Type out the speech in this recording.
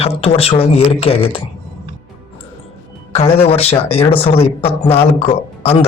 10 ವರ್ಷ ಒಳಗೆ ಏರಿಕೆ ಆಗೈತಿ. ಕಳೆದ ವರ್ಷ 2024 ಅಂದ್ರೆ.